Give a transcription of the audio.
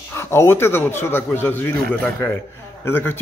А вот это вот что такое за зверюга такая? Это как